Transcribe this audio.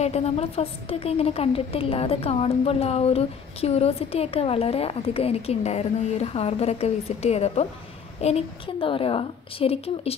നമ്മൾ ഫസ്റ്റൊക്കെ ഇങ്ങനെ കണ്ടിട്ടില്ലാതെ കാണുമ്പോൾ ആ ഒരു ക്യൂരിയോസിറ്റിയൊക്കെ വളരെ അധികം എനിക്കുണ്ടായിരുന്നു. ഈ ഒരു ഹാർബറൊക്കെ വിസിറ്റ് ചെയ്തപ്പം എനിക്കെന്താ പറയുക, ശരിക്കും.